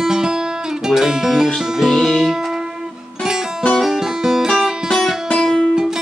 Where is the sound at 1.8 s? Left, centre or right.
Centre.